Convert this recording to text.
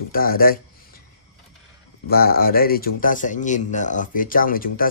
Chúng ta ở đây. Và ở đây thì chúng ta sẽ nhìn ở phía trong thì chúng ta.